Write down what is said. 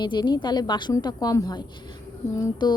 মেজে নিই, তাহলে বাসনটা কম হয়। তো।